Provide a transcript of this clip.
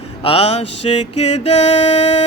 আশিকদের।